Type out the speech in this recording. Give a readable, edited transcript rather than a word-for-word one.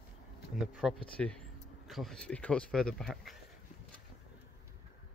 And the property, it goes further back.